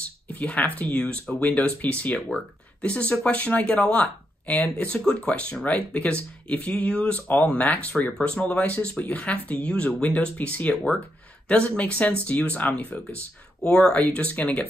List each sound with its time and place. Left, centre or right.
0.3 s speech: left
2.1 s speech: centre
2.8 s speech: centre
13.6 s speech: centre